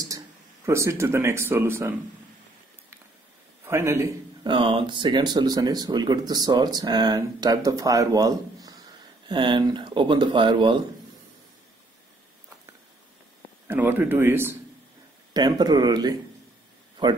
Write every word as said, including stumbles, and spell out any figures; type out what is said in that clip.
Proceed to the next solution. Finally, uh, the second solution is we'll go to the search and type the firewall and open the firewall. And what we do is temporarily for